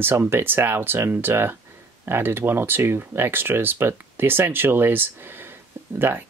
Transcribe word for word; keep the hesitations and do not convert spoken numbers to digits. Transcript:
Some bits out and uh, added one or two extras, but the essential is that.